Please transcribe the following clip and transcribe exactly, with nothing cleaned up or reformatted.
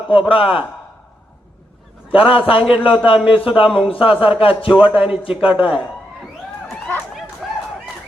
Cobra, त्यांना सांगितलं होतं, मी सुद्धा मुंगसासारखा चिवट आणि चिकट आहे.